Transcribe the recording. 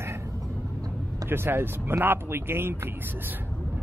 Just has Monopoly game pieces.